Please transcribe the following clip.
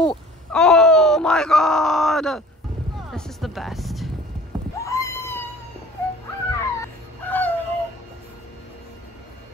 Oh my god! This is the best.